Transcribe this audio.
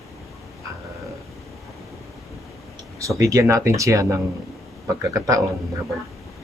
So bigyan natin siya ng pagkakataon na.